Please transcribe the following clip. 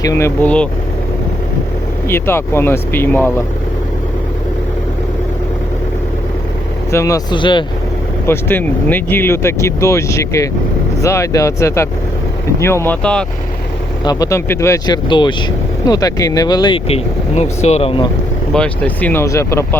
Не було. І так воно спіймало. Це в нас вже почти неділю такі дощики. Зайде, оце так днем отак, а потім під вечір дощ. Ну, такий невеликий, ну все одно. Бачите, сіно вже пропало.